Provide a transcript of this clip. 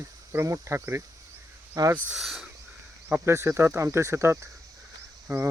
प्रमोद ठाकरे. आज आपल्या शेतात, आमच्या शेतात.